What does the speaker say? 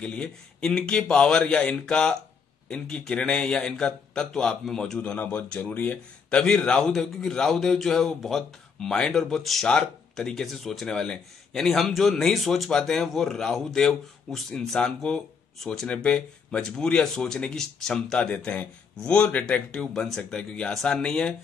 के लिए इनकी पावर या इनकी किरणें या इनका तत्व आप में मौजूद होना बहुत जरूरी है। तभी राहुदेव, क्योंकि राहुदेव जो है वो बहुत माइंड और बहुत शार्प तरीके से सोचने वाले हैं, यानी हम जो नहीं सोच पाते हैं वो राहुदेव उस इंसान को सोचने पे मजबूर या सोचने की क्षमता देते हैं। वो डिटेक्टिव बन सकता है, क्योंकि आसान नहीं है।